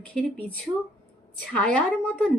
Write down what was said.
পিছু ছায়ার মতো।